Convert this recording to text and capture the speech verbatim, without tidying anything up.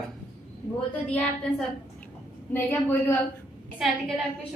बोल तो दिया आपने सब, मैं क्या बोलूँ अब। ऐसे आर्टिकल आपको।